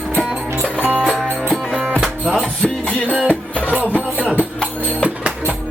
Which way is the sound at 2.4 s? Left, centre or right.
Centre.